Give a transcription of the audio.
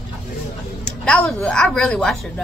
That was good. I really watched it though.